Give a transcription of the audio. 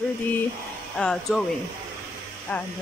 3D drawing. And